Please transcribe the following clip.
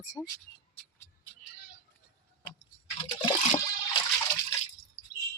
আছে।